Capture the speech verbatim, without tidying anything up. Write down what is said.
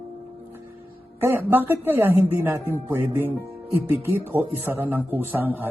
Kaya bakit kaya hindi natin pwedeng ipikit o isara ng kusa ang